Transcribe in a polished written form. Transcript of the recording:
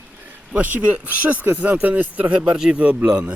Właściwie wszystko, sam ten jest trochę bardziej wyoblony.